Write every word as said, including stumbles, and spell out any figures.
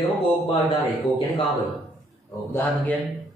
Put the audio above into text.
Coke භාවිතා වෙයි. Coke කියන්නේ කාබන්. ඔව්, උදාහරණ කියන්නේ.